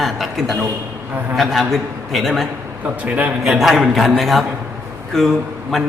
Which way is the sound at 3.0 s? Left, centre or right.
Right.